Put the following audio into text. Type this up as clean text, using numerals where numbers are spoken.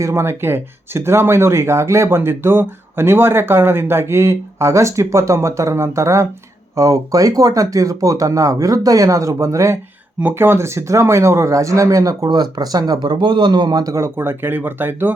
ತೀರ್ಮಾನಕ್ಕೆ ಸಿದ್ದರಾಮಯ್ಯನವರು ಈಗಾಗಲೇ ಬಂದಿದ್ದು, ಅನಿವಾರ್ಯ ಕಾರಣದಿಂದಾಗಿ ಆಗಸ್ಟ್ 29ರ ನಂತರ ಹೈಕೋರ್ಟ್ನ ತೀರ್ಪು ತನ್ನ ವಿರುದ್ಧ ಏನಾದರೂ ಬಂದರೆ ಮುಖ್ಯಮಂತ್ರಿ ಸಿದ್ದರಾಮಯ್ಯನವರು ರಾಜೀನಾಮೆಯನ್ನು ಕೊಡುವ ಪ್ರಸಂಗ ಬರ್ಬೋದು ಅನ್ನುವ ಮಾತುಗಳು ಕೂಡ ಕೇಳಿ ಬರ್ತಾ ಇದ್ದು.